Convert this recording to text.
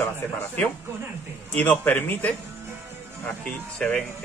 La separación y nos permite, aquí se ven.